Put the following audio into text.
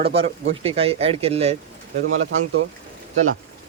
थोडंफार गोष्टी काही ॲड केलेल्या आहेत, तर तुम्हाला सांगतो. चला.